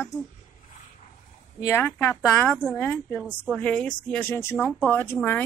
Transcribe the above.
E acatado, né, pelos Correios, que a gente não pode mais.